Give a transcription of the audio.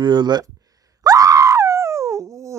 Real life.